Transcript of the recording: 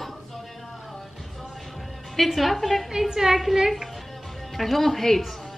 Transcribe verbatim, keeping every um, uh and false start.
Eet smakelijk. Eet smakelijk. Hij is wel nog heet.